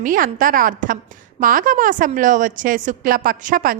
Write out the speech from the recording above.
అంతరార్థం. మాఘమాసంలో వచ్చే శుక్లపక్ష.